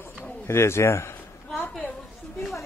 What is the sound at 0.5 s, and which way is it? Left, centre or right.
Speech, left.